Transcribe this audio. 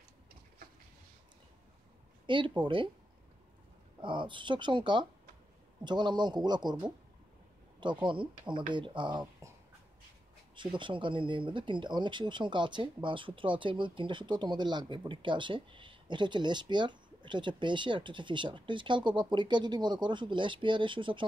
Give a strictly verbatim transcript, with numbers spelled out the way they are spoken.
এরপরে সূচক সংখ্যা যখন আমরা অঙ্কগুলো করব তখন আমাদের সূচক সংখ্যা নির্ণয়ের মধ্যে তিনটা অনেক সূচক সংখ্যা আছে বা সূত্র আছে, এর মধ্যে তিনটা সূত্র তোমাদের লাগবে পরীক্ষা আসে। এটা হচ্ছে লেসপিয়ার, এটা হচ্ছে পেশি, আর একটা হচ্ছে ফিশার। একটা খেয়াল করবা, পরীক্ষায় যদি মনে করো শুধু লেসপিয়ারের সূচক।